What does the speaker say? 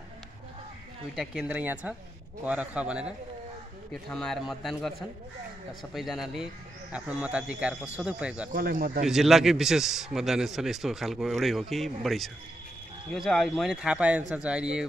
दुईटा केन्द्र यहाँ छ, क र ख भनेर, त्यो ठाउँमा आएर मतदान गर्छन् र सबैजनाले आफ्नो मताधिकारको सदुपयोग गर्छन्। कसलाई मतदान? यो जिल्लाकै विशेष मतदान स्थल यस्तो खालको एउटै हो कि बढी छ? यो चाहिँ मैले थाहा पाएअनुसार चाहिँ अहिले।